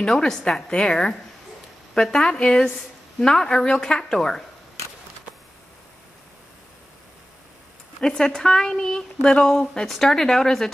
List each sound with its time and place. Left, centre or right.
0.0 s a woman's voice: centre
8.0 s a woman's voice: centre